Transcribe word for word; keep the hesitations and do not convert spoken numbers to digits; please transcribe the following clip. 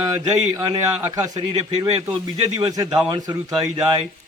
જઈ અને આ આખા શરીરે ફેરવે તો બીજે દિવસે ધાવણ શરૂ થઈ જાય.